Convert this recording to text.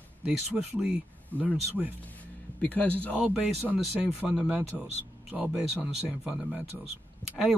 They swiftly learn Swift because it's all based on the same fundamentals. It's all based on the same fundamentals. Anyway.